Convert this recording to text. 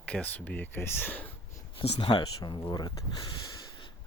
Таке собі якесь. Не знаю, що вам говорити.